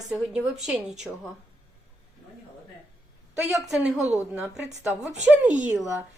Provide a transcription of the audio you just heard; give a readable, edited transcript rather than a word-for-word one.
Сьогодні взагалі нічого. Ну, не голодная. Та як це не голодна? Представ, взагалі не їла.